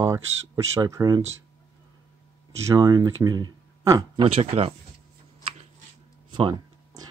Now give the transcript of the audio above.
Box, what should I print? Join the community. Oh, I'm gonna check that out. Fun.